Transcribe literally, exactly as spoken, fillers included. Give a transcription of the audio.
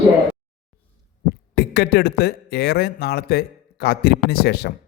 Ticket എടുത്ത് ഏറെ നാളത്തെ കാത്തിരിപ്പിന് ശേഷം.